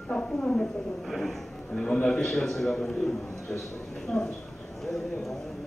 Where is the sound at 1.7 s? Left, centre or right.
Centre.